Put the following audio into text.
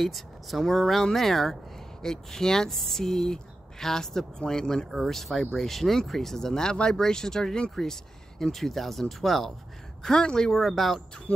Somewhere around there, it can't see past the point when Earth's vibration increases. And that vibration started to increase in 2012. Currently, we're about